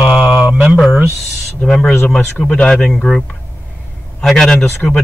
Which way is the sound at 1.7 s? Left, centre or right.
Centre.